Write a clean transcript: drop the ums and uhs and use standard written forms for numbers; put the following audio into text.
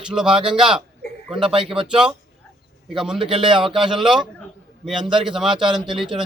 భాగంగా కొండపైకి వచ్చాం. ఇక ముందుకెళ్లే అవకాశంలో మీ అందరికీ సమాచారం తెలియచడం.